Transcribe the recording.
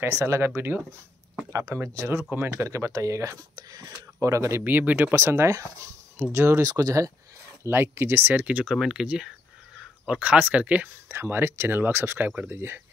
कैसा लगा वीडियो आप हमें ज़रूर कमेंट करके बताइएगा। और अगर ये वीडियो पसंद आए ज़रूर इसको जो है लाइक कीजिए, शेयर कीजिए, कमेंट कीजिए और ख़ास करके हमारे चैनल को सब्सक्राइब कर दीजिए।